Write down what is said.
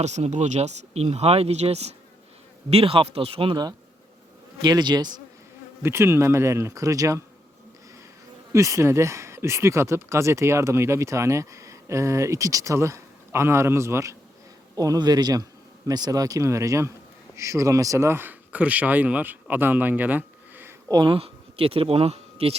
Arısını bulacağız, imha edeceğiz. Bir hafta sonra geleceğiz. Bütün memelerini kıracağım. Üstüne de üstlük atıp gazete yardımıyla bir tane iki çıtalı ana arımız var. Onu vereceğim. Mesela kimi vereceğim? Şurada mesela Kır Şahin var. Adana'dan gelen. Onu getirip onu geç.